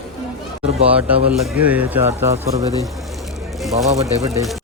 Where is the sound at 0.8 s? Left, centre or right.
Centre.